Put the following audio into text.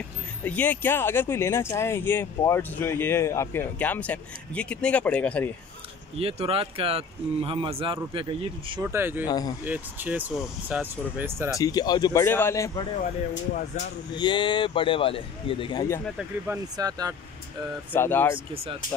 ये क्या अगर कोई लेना चाहे ये पॉट्स जो ये आपके कैम्प्स हैं, ये कितने का पड़ेगा सर? ये तो रात का हम 1000 रुपये का, ये छोटा है जो ये 600-700 रुपये इस तरह। ठीक है। और जो बड़े वाले हैं? बड़े वाले वो 1000 रुपये। ये बड़े वाले ये देखें, इसमें तकरीबन 7-8 7-8 के साथ।